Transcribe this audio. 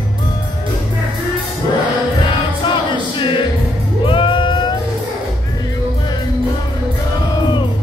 Right now talking shit. What?